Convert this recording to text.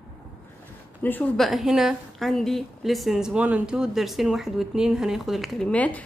نشوف بقى هنا عندي lessons 1 and 2، الدرسين 1 و2، هناخد الكلمات.